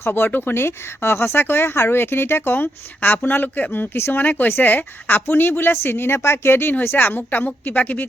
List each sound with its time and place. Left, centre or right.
0.0 s speech: left
3.9 s speech: left
4.2 s speech: left